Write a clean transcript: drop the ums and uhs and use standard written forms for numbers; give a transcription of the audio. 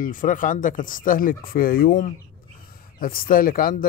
الفراخ عندك هتستهلك في يوم، هتستهلك عندك.